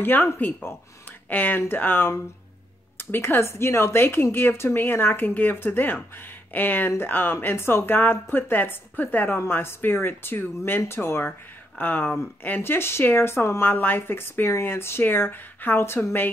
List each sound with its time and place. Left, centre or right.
0.0 s a woman's voice: left
11.8 s a woman's voice: left